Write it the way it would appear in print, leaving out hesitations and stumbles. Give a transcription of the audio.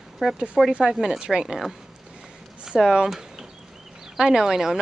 We're up to 45 minutes right now. So, I know, I'm